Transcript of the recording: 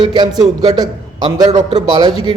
कॅम्पचे उद्घाटक आमदार डॉक्टर बालाजी.